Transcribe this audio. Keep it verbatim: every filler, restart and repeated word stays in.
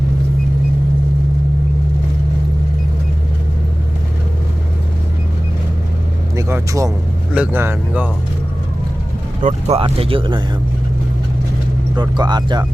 นี่ก็ช่วงเลิกงานก็ รถก็อาจจะเยอะหน่อยครับ รถก็อาจจะ